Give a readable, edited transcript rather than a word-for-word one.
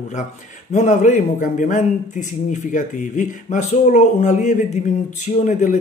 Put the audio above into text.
Non avremo cambiamenti significativi, ma solo una lieve diminuzione delle